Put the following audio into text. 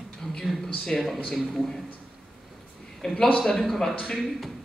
Når Gud passerer med sin godhet. En plass der du kan være trygg.